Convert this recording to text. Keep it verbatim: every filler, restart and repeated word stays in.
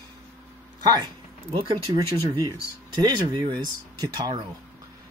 Hi, welcome to Richard's Reviews. Today's review is Kitaro.